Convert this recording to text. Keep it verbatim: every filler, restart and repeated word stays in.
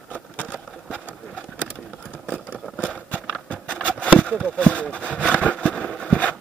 Что за фамилия?